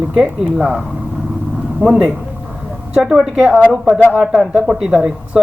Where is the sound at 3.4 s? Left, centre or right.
Right.